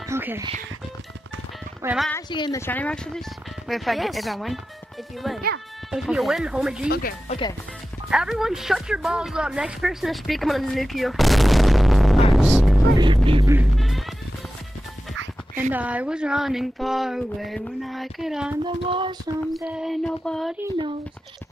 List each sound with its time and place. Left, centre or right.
0.1 s music: centre
1.8 s speech: centre
2.2 s a woman's voice: centre
6.9 s speech: left
7.2 s speech: left
8.1 s a woman's voice: centre
12.3 s music: centre
12.9 s music: centre
13.7 s music: centre
15.7 s a woman's voice: centre
18.6 s child singing: right
19.5 s a woman's voice: centre